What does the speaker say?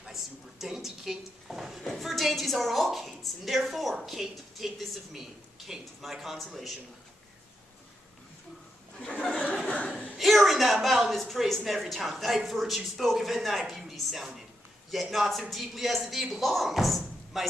My super dainty Kate. For dainties are all Kates, and therefore, Kate, take this of me, Kate, my consolation. Hearing thy mildness praised in every town, thy virtue spoke of and thy beauty sounded, yet not so deeply as to thee belongs, my